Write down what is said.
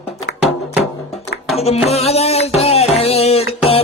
மாதசரடுத்த.